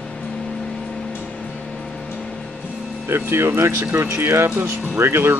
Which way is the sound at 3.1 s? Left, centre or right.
Right.